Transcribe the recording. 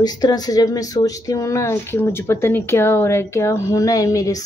इस तरह से जब मैं सोचती हूँ ना कि मुझे पता नहीं क्या हो रहा है, क्या होना है मेरे।